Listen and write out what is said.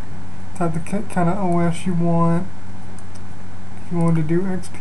Type the kind of OS you want. If you want to do XP.